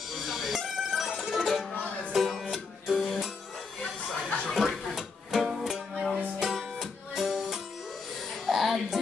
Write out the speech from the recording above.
I